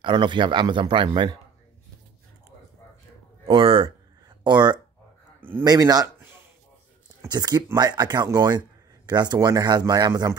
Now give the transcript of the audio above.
I don't know if you have Amazon Prime, right? Or maybe not. Just keep my account going, because that's the one that has my Amazon.